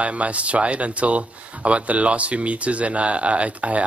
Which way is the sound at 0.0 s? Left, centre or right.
Right.